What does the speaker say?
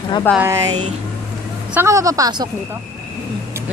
Bye-bye. Saan ka ba papasok dito?